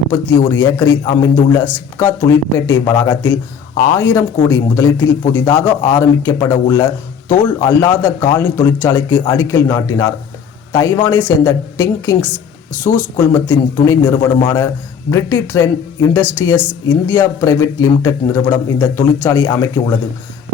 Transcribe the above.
31 ஏக்கரில் அமைந்துள்ள சிப்காட் தொழிற்பேட்டை வளாகத்தில் 1000 கோடி முதலீட்டில் புதிதாக ஆரம்பிக்கப்பட உள்ள தோல் அல்லாத காலணி தொழிற்சாலைக்கு அடிக்கல் நாட்டினார். தைவானை சேர்ந்த டிங்கிங்ஸ் சூஸ் குழுமத்தின் துணை நிறுவனமான pretty trend industries India private limited நிறுவனம் இந்த தொழிற்சாலையை அமைக்க உள்ளது.